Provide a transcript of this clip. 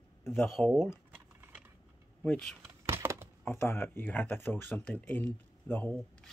The Hole, which I thought you had to throw something in the hole.